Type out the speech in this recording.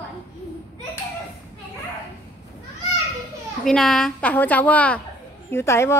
邊啊？戴口罩喎，要戴喎。